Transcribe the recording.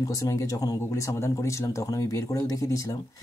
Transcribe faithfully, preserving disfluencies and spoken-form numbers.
Question ব্যাংকে যখন অঙ্কগুলি সমাধান করেছিলাম, তখন আমি বের করেও দেখিয়ে দিয়েছিলাম।